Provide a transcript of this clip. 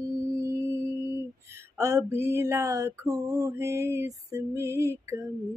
अभी लाखों है इसमें कमी।